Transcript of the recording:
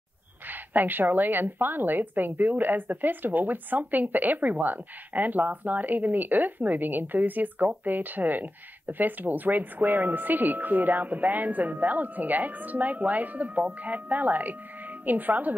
Thanks, Shirley. And finally, it's being billed as the festival with something for everyone. And last night, even the earth-moving enthusiasts got their turn. The festival's Red Square in the city cleared out the bands and balancing acts to make way for the Bobcat Ballet. In front of